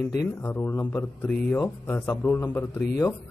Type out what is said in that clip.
In rule number 3 of sub rule number 3 of.